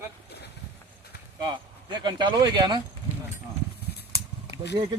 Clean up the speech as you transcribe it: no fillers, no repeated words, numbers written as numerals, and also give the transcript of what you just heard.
का ते चालू आहे गया ना? म्हणजे एक.